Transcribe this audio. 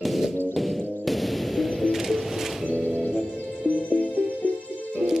(no speech)